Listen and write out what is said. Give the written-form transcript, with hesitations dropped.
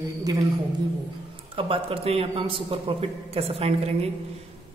Given होगी वो। अब बात करते हैं यहाँ पर हम सुपर प्रॉफिट कैसे फाइंड करेंगे।